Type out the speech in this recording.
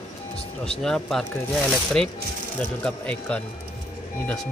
Terusnya parkirnya elektrik, udah lengkap icon. Ini.